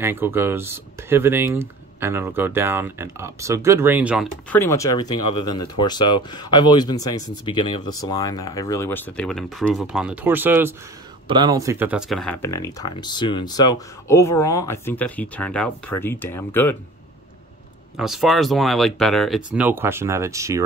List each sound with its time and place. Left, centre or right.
0.0 s speech: centre
17.9 s speech: centre